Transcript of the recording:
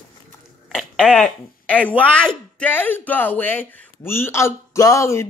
And why they going, we are going.